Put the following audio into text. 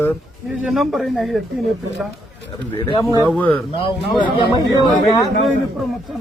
हे जे नंबर आहे ना, हे 3 एप्रिलला. अरे वेड्या, कुणावर? रोहिणी प्रमोद.